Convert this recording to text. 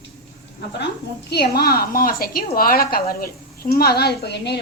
அப்புறம் முக்கியமாக அமாவாசைக்கு வாழைக்காய் வறுவல். சும்மா தான் இப்போ எண்ணெயில்.